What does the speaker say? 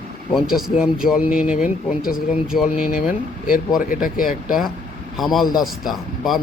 50 গ্রাম জল নিয়ে নেবেন, 50 গ্রাম জল নিয়ে নেবেন। এরপর এটাকে একটা হামাল দাস্তা বা